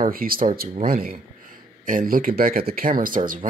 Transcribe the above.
He starts running and looking back at the camera and starts running.